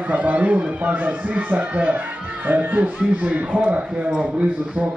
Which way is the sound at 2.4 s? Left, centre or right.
Right.